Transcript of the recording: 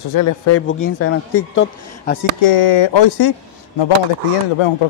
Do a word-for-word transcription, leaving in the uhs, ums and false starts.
Sociales, Facebook, Instagram, TikTok. Así que hoy sí, nos vamos despidiendo y nos vemos.